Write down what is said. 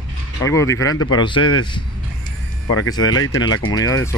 Algo diferente para ustedes, para que se deleiten en la comunidad de.